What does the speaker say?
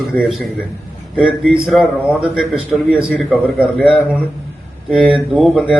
سکھدیو سنگھ دے۔ تے تیسرا راؤنڈ تے پسٹل وی اسیں ریکور کر لیا ہے ہن تے دو بندیاں۔